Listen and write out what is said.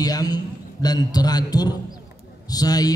Diam dan teratur. Saya.